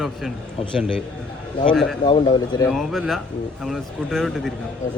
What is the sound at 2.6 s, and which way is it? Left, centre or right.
Speech, centre.